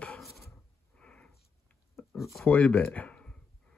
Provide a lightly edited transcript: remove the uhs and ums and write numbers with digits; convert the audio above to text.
Quite a bit.